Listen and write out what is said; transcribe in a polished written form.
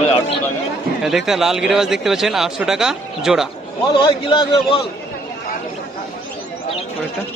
দেখতে লাল গিরিবাজ দেখতে পাচ্ছেন 800 টাকা জোড়া। বল ভাই কি লাগবে বল।